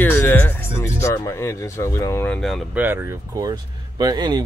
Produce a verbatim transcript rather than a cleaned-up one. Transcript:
Hear that? Let me start my engine so we don't run down the battery, of course. But anyway.